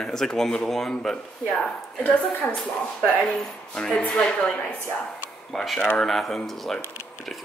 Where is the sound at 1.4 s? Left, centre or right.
Centre.